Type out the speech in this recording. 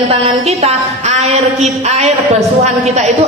Tangan kita, air basuhan kita itu.